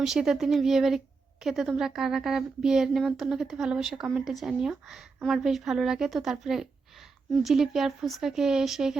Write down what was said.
শীতের দিনে বিয়ে বাড়ি খেতে তোমরা কারা কারা বিয়ের নেমন্তন্ন খেতে ভালোবাসো কমেন্টে জানিও, আমার বেশ ভালো লাগে। তো তারপরে জিলিপি আর ফুচকা খেয়ে এসে।